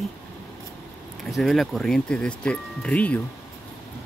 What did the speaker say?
Ahí se ve la corriente de este río.